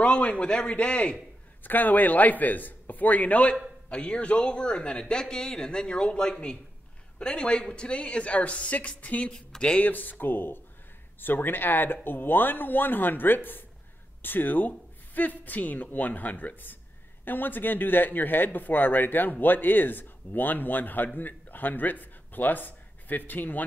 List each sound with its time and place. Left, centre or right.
0.0 s speech: left
1.6 s speech: left
9.3 s speech: centre
9.8 s speech: left